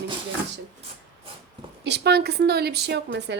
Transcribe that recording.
için. İş Bankası'nda öyle bir şey yok mesela.